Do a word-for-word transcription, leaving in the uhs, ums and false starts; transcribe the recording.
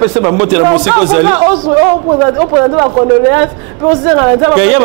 Pesa bambote na mosika ozali. Oprésente bacondoléance mpe osenga na Nzambe.